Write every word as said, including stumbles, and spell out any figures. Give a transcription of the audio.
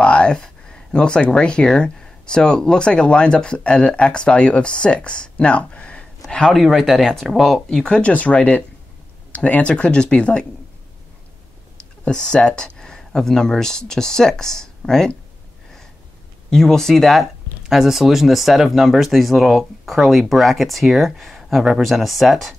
Five. It looks like right here. So it looks like it lines up at an x value of six. Now, how do you write that answer? Well, you could just write it, the answer could just be like a set of numbers, just six, right? You will see that as a solution, the set of numbers, these little curly brackets here uh, represent a set.